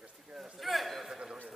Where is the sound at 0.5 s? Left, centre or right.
Centre.